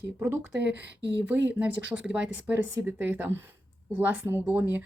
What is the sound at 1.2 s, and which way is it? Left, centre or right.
Speech, right.